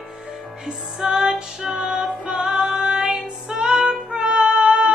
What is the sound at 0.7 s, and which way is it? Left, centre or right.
Music, centre.